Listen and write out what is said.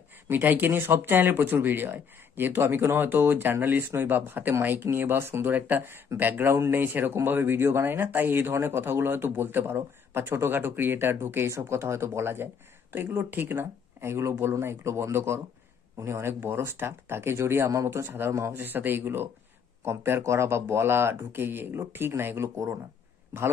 মিঠাইকে নিয়ে সব চ্যানেলে প্রচুর ভিডিও হয়। যেহেতু আমি কোনো হয়তো জার্নালিস্ট নই বা হাতে মাইক নিয়ে বা সুন্দর একটা ব্যাকগ্রাউন্ড নেই সেরকমভাবে ভিডিও বানাই না, তাই এই ধরনের কথাগুলো হয়তো বলতে পারো, বা ছোটোখাটো ক্রিয়েটার ঢুকে এইসব কথা হয়তো বলা যায়। তো এগুলো ঠিক না, এগুলো বলো না, এগুলো বন্ধ করো। উনি অনেক বড় স্টার, তাকে জড়িয়ে আমার মতন সাধারণ মানুষের সাথে এগুলো কম্পেয়ার করা বা বলা ঢুকে গিয়ে এগুলো ঠিক না, এগুলো করো না। ভালো।